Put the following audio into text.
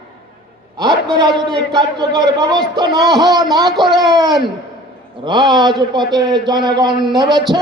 আপনারা যদি কার্যকর ব্যবস্থা না করেন, রাজপথে জনগণ নেমেছে।